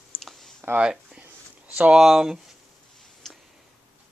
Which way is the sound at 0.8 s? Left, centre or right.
Centre.